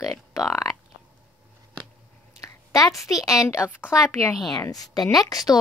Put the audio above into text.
Goodbye. That's the end of Clap Your Hands. The next story.